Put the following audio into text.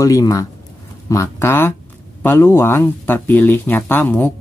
Maka peluang terpilihnya tamu.